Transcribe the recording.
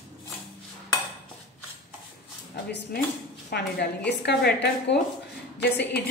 अब इसमें पानी डालेंगे। इसका बैटर को जैसे इडली।